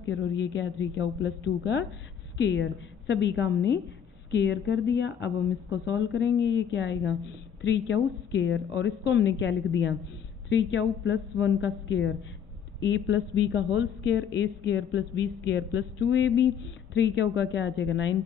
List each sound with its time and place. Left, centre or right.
0.0 s a woman's voice: left